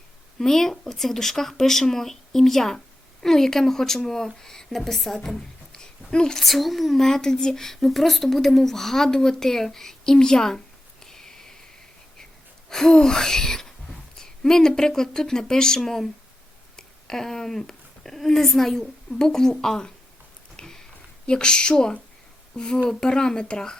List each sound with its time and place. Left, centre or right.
0.3 s a woman's voice: centre
6.4 s speech: centre
11.0 s a sound: centre
12.7 s speech: centre
20.6 s a sound: centre
21.2 s speech: left